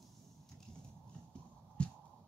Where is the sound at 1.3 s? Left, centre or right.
Centre.